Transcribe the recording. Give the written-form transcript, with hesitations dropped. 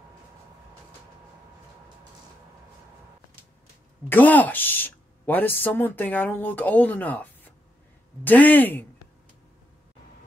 Gosh! Why does someone think I don't look old enough? Dang!